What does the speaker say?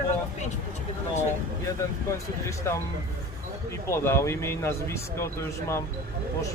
Pięciu do ciebie No, jeden w końcu gdzieś tam mi podał imię i nazwisko, to już mam.